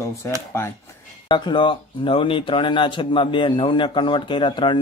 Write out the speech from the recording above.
આવશે 5. દાખલો 9ની 3ના છેદમાં 2, 9ને કન્વર્ટ કર્યા 3.